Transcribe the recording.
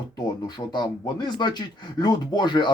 Тону, що там вони, значить, люд Божий, а